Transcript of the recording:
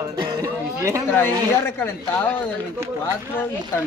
Traía recalentado del 24 y también.